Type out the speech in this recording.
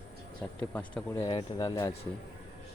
চারটে পাঁচটা করে একটা ডালে আছে।